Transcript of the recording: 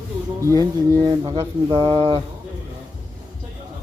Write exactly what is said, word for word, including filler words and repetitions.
이현주님 반갑습니다.